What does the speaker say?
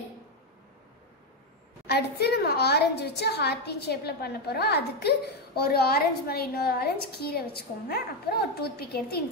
அடுத்து நம்ம ஆரஞ்சு வச்சு ஹார்டின் ஷேப்பில் பண்ண போகிறோம். அதுக்கு ஒரு ஆரஞ்சு மேலே இன்னொரு ஆரஞ்சு கீழே வச்சுக்கோங்க. அப்புறம் ஒரு டூத் பிக் எடுத்து.